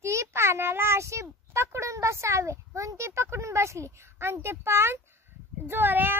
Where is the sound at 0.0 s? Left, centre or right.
Right.